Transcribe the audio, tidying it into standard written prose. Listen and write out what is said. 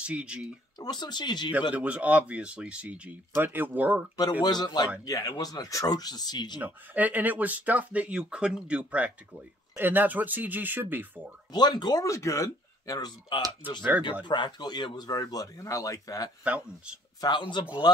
CG. There was some CG, that was obviously CG, but it worked. But it wasn't like, yeah, it wasn't atrocious CG. No, and it was stuff that you couldn't do practically. And that's what CG should be for. Blood and gore was good. And it was there's very bloody. Practical. It was very bloody, and I like that. Fountains. Fountains of blood.